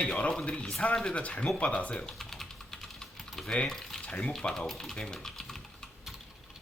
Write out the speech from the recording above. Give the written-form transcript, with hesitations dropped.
여러분들이 이상한 데다 잘못 받아서요. 요새 잘못 받아오기 때문에.